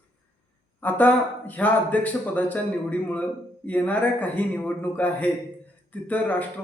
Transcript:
आता ह्या अध्यक्षपदाच्या निवडीमुळं येणाऱ्या काही निवडणुका आहेत, तिथं.